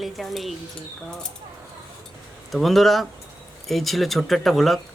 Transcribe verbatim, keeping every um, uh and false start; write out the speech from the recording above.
তো বন্ধুরা, এই ছিল ছোট্ট একটা ব্লগ।